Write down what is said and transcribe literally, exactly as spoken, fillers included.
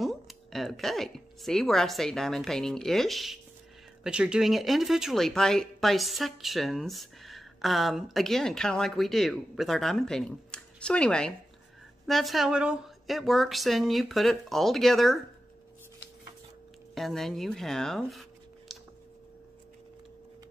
Okay, see where I say diamond painting-ish? But you're doing it individually by, by sections. Um, again, kinda like we do with our diamond painting. So anyway, that's how it'll it works, and you put it all together, and then you have